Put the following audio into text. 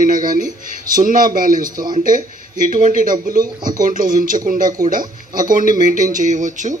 అయినా కానీ సున్నా బ్యాలెన్స్తో, అంటే ఎటువంటి డబ్బులు అకౌంట్లో ఉంచకుండా కూడా అకౌంట్ని మెయింటైన్ చేయవచ్చు.